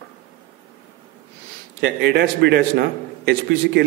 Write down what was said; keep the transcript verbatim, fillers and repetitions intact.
या A dash B डॅशनं H P C केली.